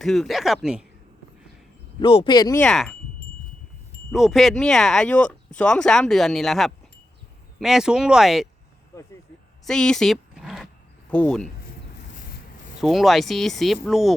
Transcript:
ถืกเด้อครับนี่ ลูกเพศเมีย ลูกเพศเมียอายุ 2-3 เดือนนี่แหละครับ แม่สูง 140 พูน สูง 140 ลูก